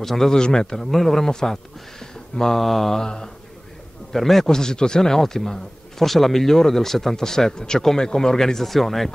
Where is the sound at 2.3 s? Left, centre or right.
Centre.